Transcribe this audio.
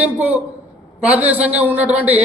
ప్రాతినిధ్య సంఘం ఉన్నటువంటి.